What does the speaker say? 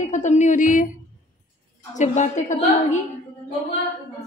खत्म नहीं हो रही है, जब बातें खत्म होगी।